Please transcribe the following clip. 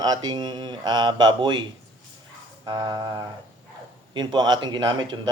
Ating baboy. Yun po ang ating ginamit, yung